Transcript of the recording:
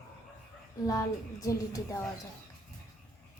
লাল জেলিটি দেওয়া যাক।